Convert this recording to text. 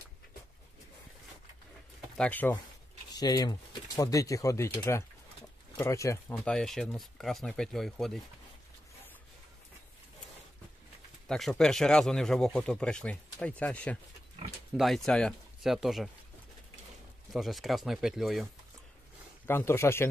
Так що ще їм ходить і ходить вже. Коротше, вон та ще одну з красною петлею ходить. Так що перший раз вони вже в охоту прийшли. Та й ця ще. Да, і ця теж. Теж з красною петлею. Кантурша ще.